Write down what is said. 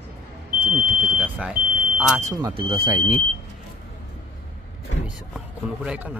ちょっと見ててください。あ、ちょっと待ってくださいね。よいしょ。このぐらいかな。